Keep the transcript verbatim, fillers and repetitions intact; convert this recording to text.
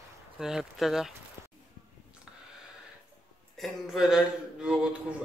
À tout à l'heure. Et voilà, je vous retrouve.